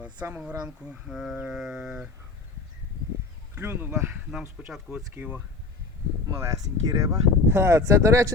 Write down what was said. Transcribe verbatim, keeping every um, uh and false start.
З самого ранку е- клюнула нам спочатку оцькі о малесенькі риба. Ха, це, до речі,